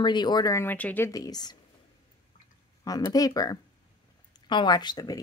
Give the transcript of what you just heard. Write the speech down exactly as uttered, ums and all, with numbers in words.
The order in which I did these on the paper. I'll watch the video.